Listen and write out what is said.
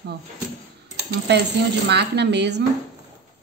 Ó, um pezinho de máquina mesmo.